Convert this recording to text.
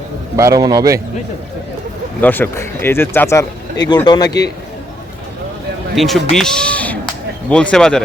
12 মণ হবে। দর্শক, এই যে চাচার এই গরুটাও নাকি 320 বলছে বাজারে।